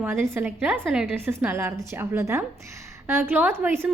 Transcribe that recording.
மாதிரி செலக்டடாக சில ட்ரெஸ்ஸஸ் நல்லா இருந்துச்சு, அவ்வளோதான். கிளாத் வைஸும்.